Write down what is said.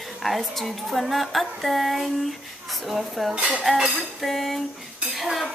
I stood for nothing, so I fell for everything. You helped.